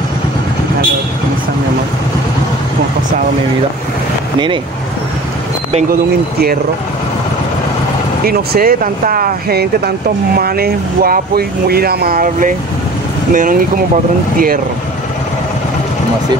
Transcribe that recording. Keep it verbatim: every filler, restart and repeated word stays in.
¿Cómo estás, mi amor? ¿Cómo has pasado mi vida? Nene, vengo de un entierro. Y no sé, tanta gente, tantos manes guapos y muy amables. Me dieron ir como para otro entierro. ¿Cómo así?